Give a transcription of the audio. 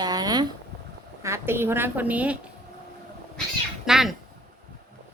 อย่านะ หาตีคนนั้นคนนี้ นั่น